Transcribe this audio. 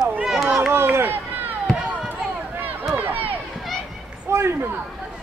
Bravo, Laule! ვაიმე!